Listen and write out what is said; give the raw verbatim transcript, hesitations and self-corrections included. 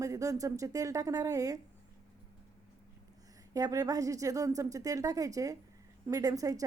मध्ये दोन चमचे तेल टाकणार आहे. हे आपले भाजीचे दोन चमचे तेल टाकायचे मीडियम साईजच्या.